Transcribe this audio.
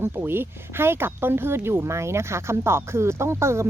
มปุ๋ยให้กับต้นพืชอยู่ไหมนะคะคำตอบคือต้องเติม